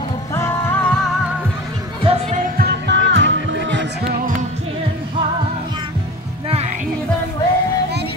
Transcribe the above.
Apart. Just like my mama's broken heart. Even when.